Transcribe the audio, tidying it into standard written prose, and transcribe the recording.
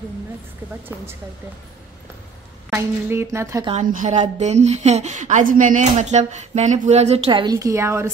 Room में, उसके बाद चेंज करते हैं। फाइनली इतना थकान भरा दिन है आज। मैंने पूरा जो ट्रैवल किया और।